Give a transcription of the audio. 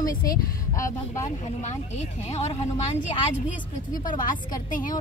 में से भगवान हनुमान एक हैं और हनुमान जी आज भी इस पृथ्वी पर वास करते हैं। और।